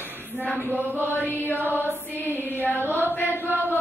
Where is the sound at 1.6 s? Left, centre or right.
Right.